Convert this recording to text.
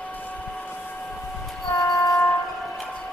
(no speech)